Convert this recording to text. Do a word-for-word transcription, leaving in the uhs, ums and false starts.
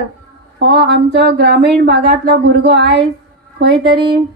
हो आमचो ग्रामीण भागांतलो भुरगो आयज खंय तरी.